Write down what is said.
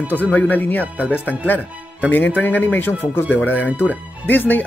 Entonces no hay una línea tal vez tan clara. También entran en Animation Funkos de Hora de Aventura. Disney.